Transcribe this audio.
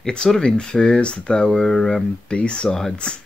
It sort of infers that they were B-sides.